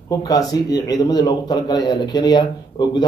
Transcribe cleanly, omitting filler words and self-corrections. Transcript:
Hubkaasi iyo ciidamadii loogu talagalay ayaa la keenayaa oo gudaha.